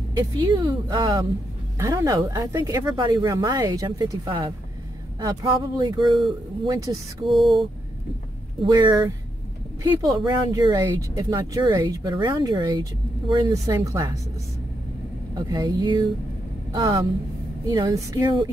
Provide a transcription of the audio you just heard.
If you, I don't know, I think everybody around my age, I'm 55, probably went to school where people around your age, if not your age, but around your age, were in the same classes. Okay, you know,